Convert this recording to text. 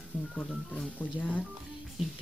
Un cordón para un collar. En fin.